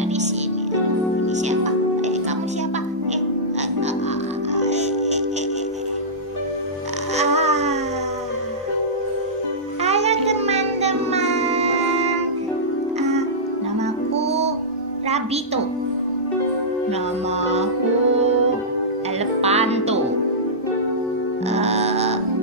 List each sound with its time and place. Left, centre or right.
1.2 s music: centre
4.6 s music: centre
7.2 s music: centre
9.8 s music: centre
14.1 s music: centre
17.4 s music: centre
19.4 s music: centre
21.5 s music: centre